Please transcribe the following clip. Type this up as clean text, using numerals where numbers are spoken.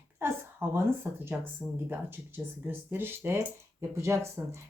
Biraz havanı satacaksın gibi açıkçası, gösteriş de yapacaksın.